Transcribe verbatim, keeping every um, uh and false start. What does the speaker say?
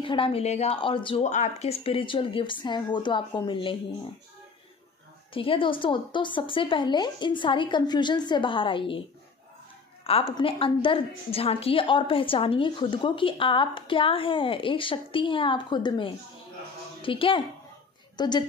खड़ा मिलेगा और जो आपके स्पिरिचुअल गिफ्ट्स हैं वो तो आपको मिलने ही हैं। ठीक है दोस्तों, तो सबसे पहले इन सारी कंफ्यूजन से बाहर आइए। आप अपने अंदर झांकिए और पहचानिए खुद को कि आप क्या हैं, एक शक्ति हैं आप खुद में। ठीक है, तो जितने